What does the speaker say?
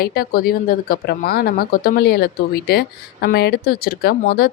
லைட்டாக கொதி வந்ததுக்கப்புறமா நம்ம கொத்தமல்லி இலை தூவிட்டு நம்ம எடுத்து வச்சுருக்க மொதல்.